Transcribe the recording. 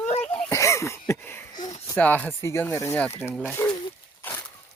സാഹസികം നിറഞ്ഞ യാത്രയാണല്ലേ.